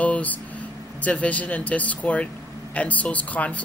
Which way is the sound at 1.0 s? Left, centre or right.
Centre.